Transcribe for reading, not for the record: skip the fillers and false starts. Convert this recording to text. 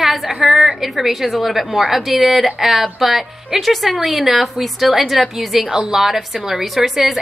Her information is a little bit more updated, but interestingly enough, we still ended up using a lot of similar resources.